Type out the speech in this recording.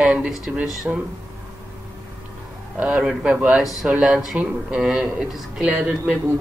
And distribution roadmap I saw launching. It is clear roadmap.